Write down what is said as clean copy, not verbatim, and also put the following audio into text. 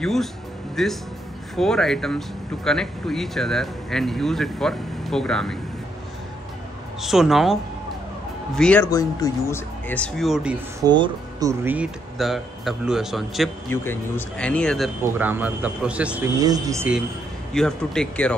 Use these four items to connect to each other and use it for programming. So now we are going to use SVOD4 to read the WS on chip. You can use any other programmer. The process remains the same. You have to take care of.